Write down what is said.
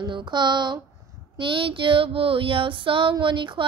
路口，你就不要送我你快。